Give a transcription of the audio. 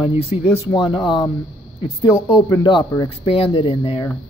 And you see this one, it's still opened up or expanded in there.